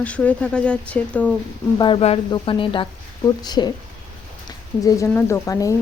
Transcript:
শুয়ে থাকা যাচ্ছে, তো বারবার দোকানে ডাক পড়ছে, যে জন্য দোকানেই।